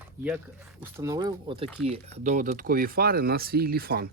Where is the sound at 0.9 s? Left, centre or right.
Centre.